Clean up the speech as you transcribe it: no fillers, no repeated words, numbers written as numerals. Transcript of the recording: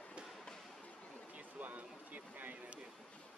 ជាស្វាងជាថ្ងៃណាទៀត។